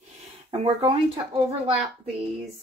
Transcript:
And we're going to overlap these.